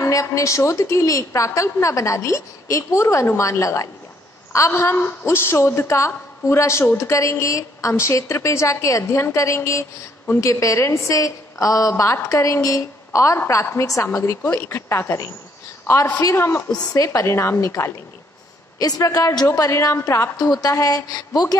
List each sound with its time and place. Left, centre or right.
0.0 s a woman's voice: left
14.0 s a woman's voice: left
16.3 s a woman's voice: left
16.9 s a woman's voice: left
18.8 s a woman's voice: left
20.3 s a woman's voice: left